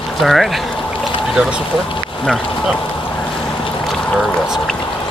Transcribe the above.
It's all right. You done this before? No. Oh. Very well, sir.